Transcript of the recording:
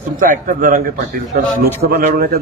तुमचं ऐकतात जरांगे पाटील, तर लोकसभा लढवण्याच्या.